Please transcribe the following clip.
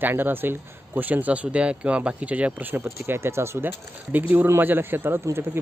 Standard असेल, क्वेश्चनचा असू द्या किंवा बाकीच्या ज्या प्रश्नपत्रिका आहेत त्याचा असू द्या. डिग्रीवरून माझ्या लक्षात आलं तुमच्यापैकी.